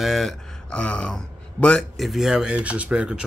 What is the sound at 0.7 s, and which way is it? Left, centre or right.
Speech, centre.